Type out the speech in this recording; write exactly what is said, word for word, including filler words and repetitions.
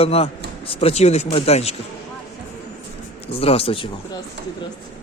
На спортивних майданчиках. Здравствуйте вам. Здравствуйте, здравствуйте.